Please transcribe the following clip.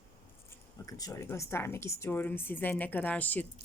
Bakın şöyle göstermek istiyorum size ne kadar şık.